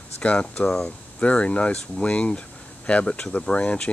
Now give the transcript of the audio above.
It's got a very nice winged habit to the branching.